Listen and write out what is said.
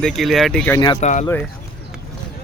देखील या ठिकाणी आता आलोय.